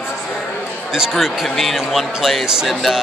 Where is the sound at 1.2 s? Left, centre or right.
Centre.